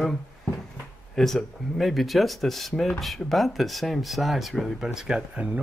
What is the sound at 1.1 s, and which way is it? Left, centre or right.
Speech, centre.